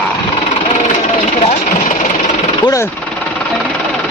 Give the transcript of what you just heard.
कुठं?